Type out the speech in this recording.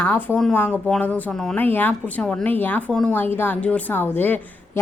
நான் ஃபோன் வாங்க போனதும் சொன்னோன்னே என் புருஷன் உடனே என் ஃபோனும் வாங்கி தான் 5 வருஷம் ஆகுது.